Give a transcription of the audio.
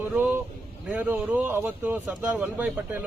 ಅವರು, ನೆಹರು ಅವರು, ಅವತ್ತು ಸರ್ದಾರ್ ವಲ್ಲಭಾಯ್ ಪಟೇಲ್.